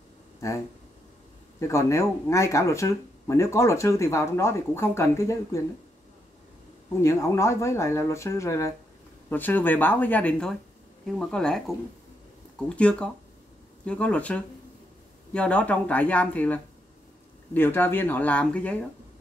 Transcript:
Đấy. Chứ còn nếu ngay cả luật sư, mà nếu có luật sư thì vào trong đó thì cũng không cần cái giấy ủy quyền đó. Không những ông nói với lại là luật sư rồi là luật sư về báo với gia đình thôi, nhưng mà có lẽ cũng chưa có luật sư. Do đó trong trại giam thì là điều tra viên họ làm cái giấy đó.